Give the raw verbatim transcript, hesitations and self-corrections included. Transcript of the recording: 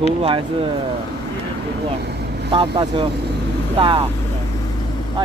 徒步还是？徒步啊。大不大车？不大啊。那。